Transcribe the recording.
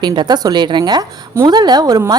அப்படின்றத சொல்லிடுறேங்க. முதல்ல ஒரு